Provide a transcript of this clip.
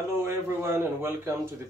Hello everyone and welcome to the